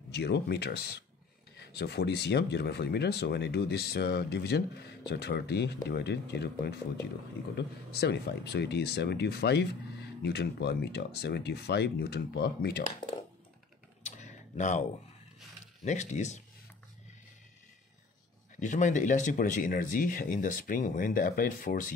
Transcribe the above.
0 meters. So 40 cm, 0.40 meters. So when I do this division, so 30 divided 0.40 equal to 75. So it is 75 Newton per meter, 75 Newton per meter. Now next is determine the elastic potential energy in the spring when the applied force.